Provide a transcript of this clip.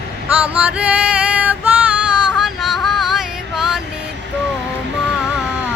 আমারে বানাই বানি তোমার।